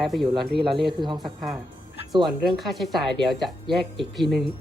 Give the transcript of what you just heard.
ายไปอยู่ laundry laundry ก็คือห้องซักผ้า ส่วนเรื่องค่าใช้จ่ายเดี๋ยวจะแยกอีกทีนึง